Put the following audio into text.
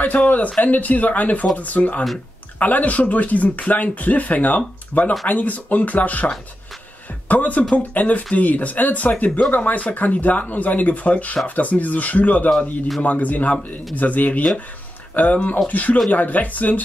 Weiter, das Ende teasert eine Fortsetzung an. Alleine schon durch diesen kleinen Cliffhanger, weil noch einiges unklar scheint. Kommen wir zum Punkt NFD. Das Ende zeigt den Bürgermeisterkandidaten und seine Gefolgschaft. Das sind diese Schüler da, die wir mal gesehen haben in dieser Serie. Auch die Schüler, die halt rechts sind.